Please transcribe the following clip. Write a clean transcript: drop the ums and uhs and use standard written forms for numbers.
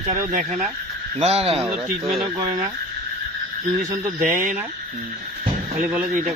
ডাক্তারও দেখে না। না না, ওরা তো ট্রিটমেন্টও করে না, ইঞ্জেকশন তো দেয় না, খালি বলে যে এটা।